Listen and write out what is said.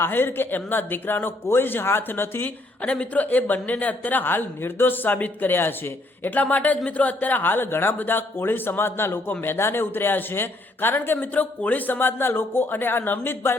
આહિર કે એમના દીકરાનો કોઈ જ હાથ નથી અને મિત્રો, એ બંનેને અત્યારે હાલ નિર્દોષ સાબિત કર્યા છે. એટલા માટે જ મિત્રો, અત્યારે હાલ ઘણા બધા કોળી સમાજના લોકો મેદાને ઉતર્યા છે, કારણ કે મિત્રો, કોળી સમાજના લોકો અને આ નવનીતભાઈ.